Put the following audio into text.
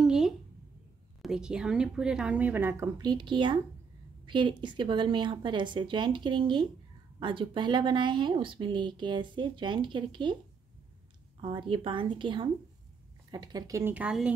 देखिए हमने पूरे राउंड में बना कंप्लीट किया। फिर इसके बगल में यहाँ पर ऐसे ज्वाइंट करेंगे और जो पहला बनाए हैं उसमें लेके ऐसे ज्वाइंट करके और ये बांध के हम कट करके निकाल लेंगे।